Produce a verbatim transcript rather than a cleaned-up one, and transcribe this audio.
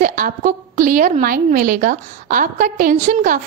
आपको clear mind मिलेगा, आपका टेंशन काफी।